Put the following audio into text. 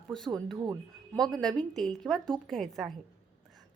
पुसून धुवून मग नवीन तेल किंवा तूप घ्यायचं आहे.